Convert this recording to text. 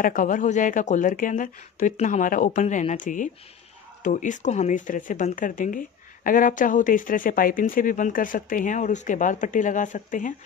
Cover हो जाएगा collar के अंदर, तो इतना हमारा ओपन रहना चाहिए। तो इसको हम इस तरह से बंद कर देंगे। अगर आप चाहो तो इस तरह से पाइपिंग से भी बंद कर सकते हैं और उसके बाद पट्टी लगा सकते हैं।